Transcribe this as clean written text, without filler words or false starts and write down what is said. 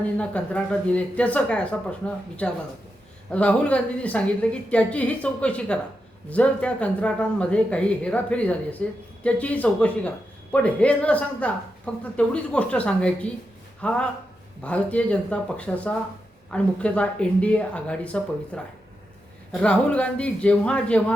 गांधींना कंत्राटं दिले त्याचं काय, असा प्रश्न विचारला जातो. राहुल गांधींनी सांगितलं की त्याचीही चौकशी करा, जर त्या कंत्राटांमध्ये काही हेराफेरी झाली असेल त्याचीही चौकशी करा. पण हे न सांगता फक्त तेवढीच गोष्ट सांगायची, हा भारतीय जनता पक्षाचा आणि मुख्यतः NDA आघाडीचा पवित्रा आहे. राहुल गांधी जेव्हा जेव्हा